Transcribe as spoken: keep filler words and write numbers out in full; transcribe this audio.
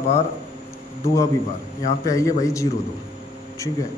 बाहर, दुआ भी बाहर, यहाँ पे आई है भाई जीरो दो, ठीक है।